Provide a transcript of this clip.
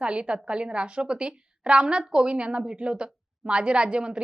साली तत्कालीन राष्ट्रपती रामनाथ कोविंद यांना भेटलं होतं. माजी राज्यमंत्री.